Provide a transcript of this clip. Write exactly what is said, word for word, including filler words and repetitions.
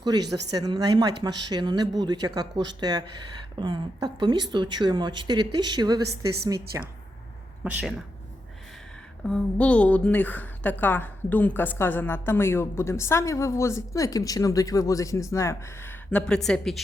Скоріш за все, наймати машину не будуть, яка коштує, е, так по місту чуємо, чотири тисячі вивезти сміття. Машина. Е, Було у них така думка сказана, та ми його будемо самі вивозити. Ну, яким чином будуть вивозити, не знаю, на прицепі.